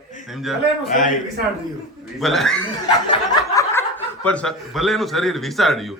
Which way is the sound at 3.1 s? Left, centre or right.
Centre.